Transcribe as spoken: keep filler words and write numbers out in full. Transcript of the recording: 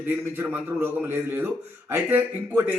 దీని మించిన మంత్రం లోకం లేదు లేదు. అయితే ఇంకోటి.